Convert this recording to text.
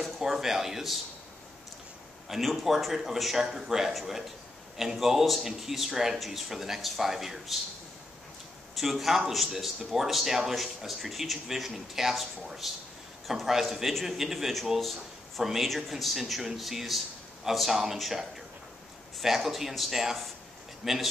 Of core values, a new portrait of a Schechter graduate, and goals and key strategies for the next 5 years. To accomplish this, the board established a strategic visioning task force comprised of individuals from major constituencies of Solomon Schechter, faculty and staff, administrators,